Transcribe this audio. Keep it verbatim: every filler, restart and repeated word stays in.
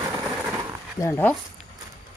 ഇതുണ്ടോ?